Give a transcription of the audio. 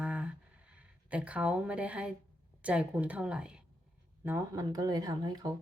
แต่เขาไม่ได้ให้ใจคุณเท่าไหร่ เนาะมันก็เลยทำให้เขา